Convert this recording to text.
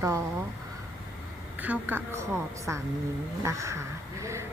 ล้อ เข้ากับขอบ 3 นิ้วนะคะ